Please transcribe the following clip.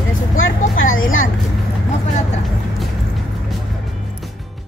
De su cuerpo para adelante, no para atrás.